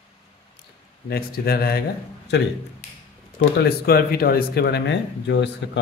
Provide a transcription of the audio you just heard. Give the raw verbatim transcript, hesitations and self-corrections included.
Next इधर रहेगा। चलिए total square feet और इसके बारे में जो इसका।